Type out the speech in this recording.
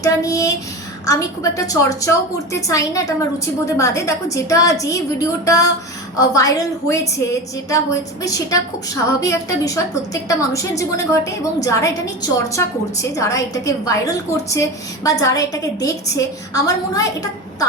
এটা নিয়ে আমি খুব একটা চর্চাও করতে চাই না, এটা আমার রুচিবোধে বাদে। দেখো, যে ভিডিওটা ভাইরাল হয়েছে, যেটা হয়েছে সেটা খুব স্বাভাবিক একটা বিষয়, প্রত্যেকটা মানুষের জীবনে ঘটে। এবং যারা এটা নিয়ে চর্চা করছে, যারা এটাকে ভাইরাল করছে বা যারা এটাকে দেখছে, আমার মনে হয় এটা